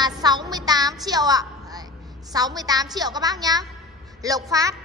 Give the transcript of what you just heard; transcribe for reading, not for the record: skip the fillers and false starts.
68 triệu ạ. 68 triệu các bác nhá. Lộc Phát.